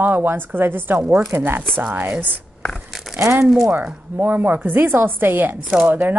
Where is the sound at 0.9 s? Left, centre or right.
Centre.